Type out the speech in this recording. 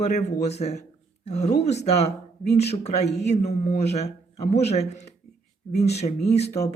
Перевозе груз, да, в іншу країну може, а може, в інше місто.